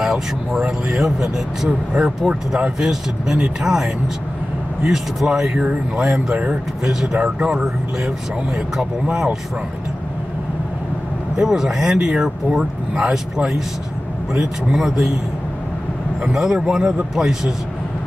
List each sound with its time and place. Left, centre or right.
0.0 s speech: centre
11.3 s speech: centre
14.3 s speech: centre
16.3 s speech: centre